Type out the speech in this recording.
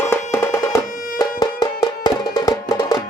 (no speech)